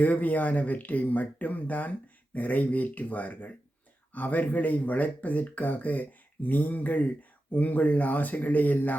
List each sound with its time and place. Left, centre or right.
0.0 s speech: left